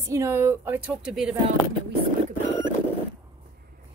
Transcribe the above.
You know, I talked a bit about, you know, we spoke about.